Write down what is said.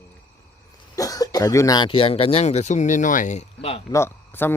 ก็อยู่หน้าเถียงกันยังแต่ซุ่มน้อย บ่ ๆเลาะซ้ำ